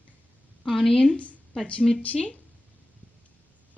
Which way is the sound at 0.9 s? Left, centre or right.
Left.